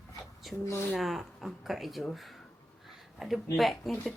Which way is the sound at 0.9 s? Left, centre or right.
Centre.